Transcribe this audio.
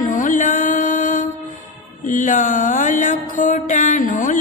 લ, લ લખોટાનો.